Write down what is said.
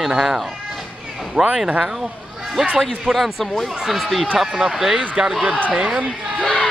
Howe. Ryan Howe looks like he's put on some weight since the Tough Enough days, got a good tan.